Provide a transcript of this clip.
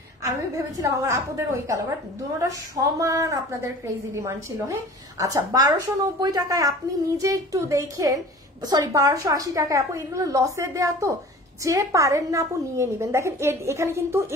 আমি ভেবেছিলাম আমার আপুদের ওই কালার, বাট দুটোটা সমান আপনাদের ক্রেজি ডিমান্ড ছিল। হ্যাঁ, আচ্ছা, 1290 টাকায় আপনি নিজে একটু দেখেন, সরি 1280 টাকায় আপু, এগুলো লসে দেয়া তো, যে পারেন না আপু নিয়ে নিবেন। দেখেন এখানে কিন্তু।